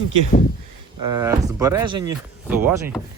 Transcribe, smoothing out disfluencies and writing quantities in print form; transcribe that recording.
Збережені, зауважень.